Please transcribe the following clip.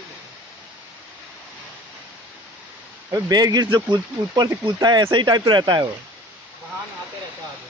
अबे Bear Grylls जो ऊपर से कूदता है ऐसा ही टाइप तो रहता है वो। वहाँ नहाते रहता है।